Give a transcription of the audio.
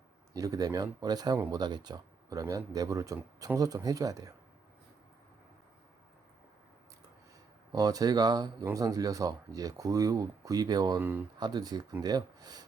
이렇게 되면 오래 사용을 못 하겠죠. 그러면 내부를 좀 청소 좀 해줘야 돼요. 저희가 용산 들려서 이제 구입해온 하드디스크인데요.